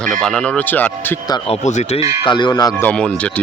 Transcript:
এখানে বানানো রয়েছে। আর ঠিক তার অপোজিটেই কালীয়নাগ দমন, যেটি